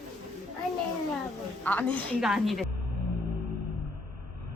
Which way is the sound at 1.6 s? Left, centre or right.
Centre.